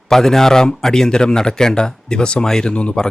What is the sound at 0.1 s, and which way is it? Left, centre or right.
Speech, centre.